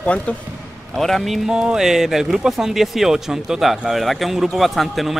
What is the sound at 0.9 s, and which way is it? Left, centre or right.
Speech, centre.